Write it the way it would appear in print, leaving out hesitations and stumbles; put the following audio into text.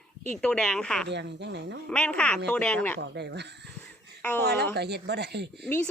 อีกตัวแดงค่ะ ตัวแดงนี่จังไหนเนาะ แม่นค่ะ ตัวแดงเนี่ย จับออกได้วะ เออ พอแล้วก็เฮ็ดบ่ได้ มี